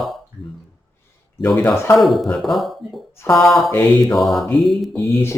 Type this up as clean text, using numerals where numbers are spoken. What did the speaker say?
여기다가 4를 곱할까? 네. 4a 더하기 20.